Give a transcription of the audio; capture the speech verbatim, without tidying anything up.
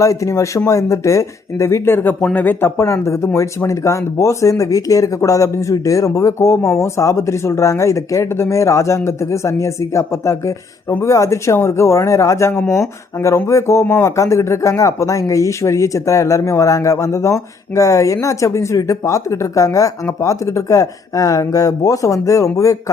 இத்தனை வருஷமா இருந்துட்டு இந்த வீட்டில் இருக்க பொண்ணவே தப்பாக நடந்துக்கிறது முயற்சி பண்ணியிருக்கான். இந்த போஸ் இந்த வீட்டிலேயே இருக்கக்கூடாது அப்படின்னு சொல்லிட்டு ரொம்பவே கோவமாகவும் சாபத்திரி சொல்கிறாங்க. இதை கேட்டதுமே ராஜாங்கத்துக்கு, சன்னியாசிக்கு, அப்பத்தாக்கு ரொம்பவே அதிர்ச்சியாகவும் இருக்குது. உடனே ராஜாங்கமும் அங்கே ரொம்பவே கோவமாக உக்காந்துக்கிட்டு இருக்காங்க. அப்போ தான் இங்கே ஈஸ்வரி, சித்ரா எல்லாருமே வராங்க. வந்ததும் இங்கே என்னாச்சு அப்படின்னு சொல்லிட்டு பார்த்துக்கிட்டு இருக்காங்க. அங்கே பார்த்துக்கிட்டு இருக்க இங்கே போஸை வந்து ரொம்பவே.